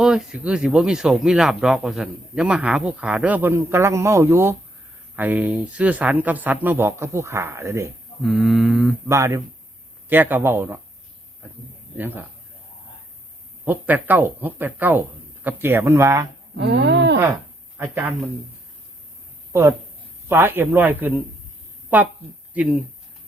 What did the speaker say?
ยสิคือสิบ่มีโศกมีลาบดอกว่าซั่นอย่ามาหาผู้ขาเด้อมันกำลังเมาอยู่ ให้สื่อสารกับสัตว์มาบอกกับผู้ขาเด้อเด้ อืม บ้าดิแกก็เว้าเนาะหยังก็689 689กับแก่มันว่า อืม อาจารย์มัน เปิดฝาเอ็มลอยขึ้นปั๊บกิน